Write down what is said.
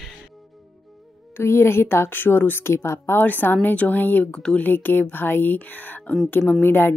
तो ये रहे ताक्षु और उसके पापा, और सामने जो हैं ये दूल्हे के भाई, उनके मम्मी डैडी।